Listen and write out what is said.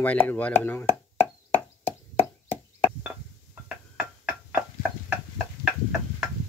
ไว้แล้วเรียบร้อยแล้วพี่น้อง